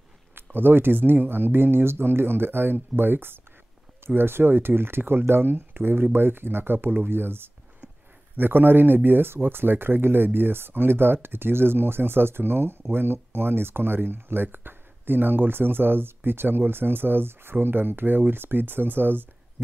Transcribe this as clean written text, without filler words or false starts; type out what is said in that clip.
Although it is new and being used only on the high-end bikes, we are sure it will trickle down to every bike in a couple of years. The cornering ABS works like regular ABS, only that it uses more sensors to know when one is cornering, like lean angle sensors, pitch angle sensors, front and rear wheel speed sensors,